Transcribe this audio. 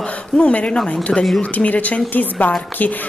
Numero in aumento dagli ultimi recenti sbarchi.